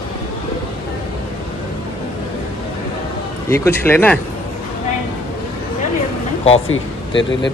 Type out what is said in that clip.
ये कुछ लेना है? कॉफ़ी तेरे लिए।